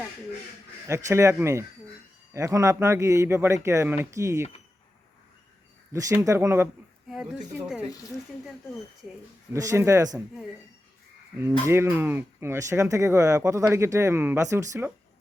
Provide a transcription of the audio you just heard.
এক ছেলে এক মেয়ে। এখন আপনার কি এই ব্যাপারে মানে কি দুশ্চিন্তার কোনো হ্যাঁ, দুশ্চিন্তা তো হচ্ছেই। দুশ্চিন্তায় আছেন? হ্যাঁ। জেল সেখান থেকে কত তারিখে বাসে উঠছিল?